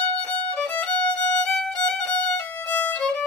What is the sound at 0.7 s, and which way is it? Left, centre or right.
Violin, centre.